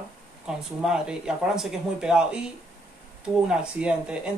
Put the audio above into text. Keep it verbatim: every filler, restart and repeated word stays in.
con su madre, y acuérdense que es muy pegado, y tuvo un accidente.